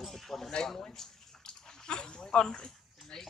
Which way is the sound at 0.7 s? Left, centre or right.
Left.